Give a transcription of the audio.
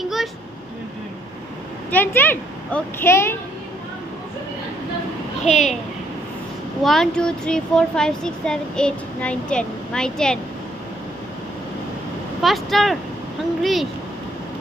English? 10 10. Okay. Okay. 1, 2, 3, 4, 5, 6, 7, 8, 9, 10. My 10. Faster. Hungry.